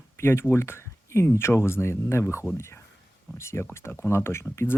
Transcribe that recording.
5 вольт, і нічого з неї не виходить. Ось якось так. Вона точно під.